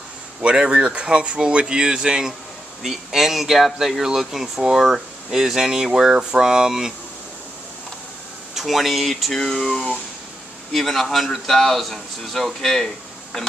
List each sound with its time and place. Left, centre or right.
0.4 s speech: right
8.5 s a man's voice: centre